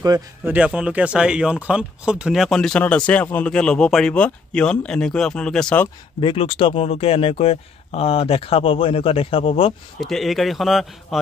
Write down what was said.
যদি আপোনালোকে চাই, ইয়নখন খুব ধুনীয়া কণ্ডিশ্যনত আছে, আপোনালোকে ল'ব পাৰিব ইয়ন। এনেকৈ আপোনালোকে চাওক, বেক লুকছটো আপোনালোকে এনেকৈ দেখা পাব, এনেকুৱা দেখা পাব। এতিয়া এই গাড়ীখনৰ।